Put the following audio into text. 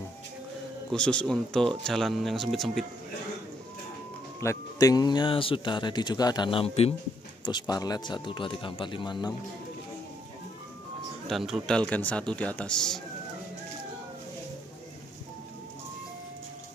Khusus untuk jalan yang sempit-sempit. Lightingnya sudah ready juga, ada 6 beam, terus parlet 1 2 3 4 5 6 dan rudal gen 1 di atas.